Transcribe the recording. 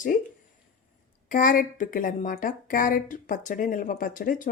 Carrot pickle అనమాట. Carrot పచ్చడి, నిల్వ పచ్చడి.